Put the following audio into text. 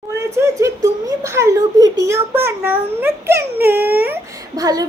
বলেছে যে তুমি ভালো ভিডিও বানাও না কেন? ভালো।